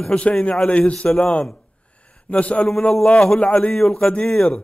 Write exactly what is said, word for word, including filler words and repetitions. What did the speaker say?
الحسين عليه السلام. نسأل من الله العلي القدير.